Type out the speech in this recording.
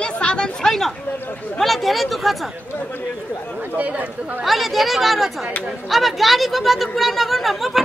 साधन छैन। मलाई धेरै दुःख छ, अहिले धेरै गाह्रो छ। अब गाडीको त कुरा नगर्नु, म पनि।